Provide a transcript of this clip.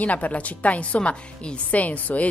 Per la città, insomma, il senso e